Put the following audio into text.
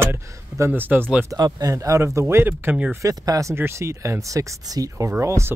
But then this does lift up and out of the way to become your fifth passenger seat and sixth seat overall. So